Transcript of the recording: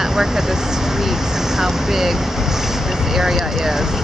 Network of the streets and how big this area is.